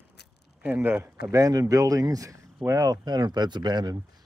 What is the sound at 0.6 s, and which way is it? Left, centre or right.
Speech, right.